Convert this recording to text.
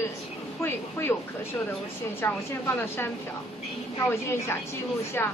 会有咳嗽的现象。我现在放到3瓢，那我现在想记录下。